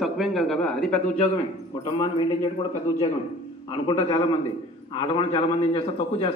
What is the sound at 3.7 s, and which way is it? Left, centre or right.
A man's voice, centre.